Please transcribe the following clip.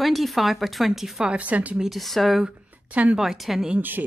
25 by 25 centimeters, so 10 by 10 inches.